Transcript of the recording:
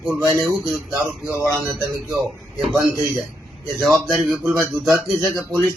વિપુલભાઈને એવું કીધું કે દારૂ પીવાવાળાને તમે કહો એ બંધ થઈ જાય. એ જવાબદારી વિપુલભાઈ દુધાતની છે કે પોલીસ?